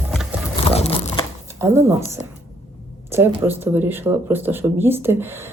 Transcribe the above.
Ладно. Ананаси. Це я просто вирішила, просто щоб їсти.